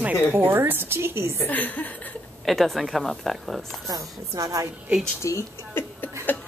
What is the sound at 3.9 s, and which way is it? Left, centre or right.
Speech, right.